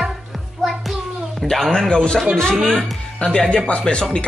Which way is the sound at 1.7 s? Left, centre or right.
Centre.